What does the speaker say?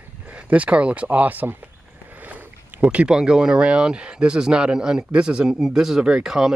This car looks awesome. We'll keep on going around. This is not an un, this is a very common